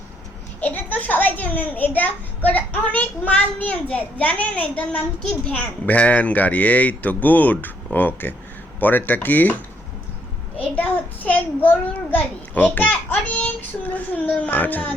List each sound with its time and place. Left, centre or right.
0.6 s a child's voice: left
5.2 s a child's voice: centre
5.8 s a child's voice: left
10.8 s a child's voice: left